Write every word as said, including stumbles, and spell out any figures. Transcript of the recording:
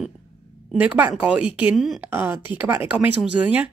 Nếu các bạn có ý kiến uh, thì các bạn hãy comment xuống dưới nhé.